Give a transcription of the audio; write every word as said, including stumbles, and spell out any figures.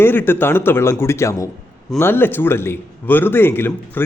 നേരിട്ട് തണുത്ത വെള്ളം കുടിക്കാമോ? നല്ല ചൂടല്ലേ? വെറുതെയെങ്കിലും.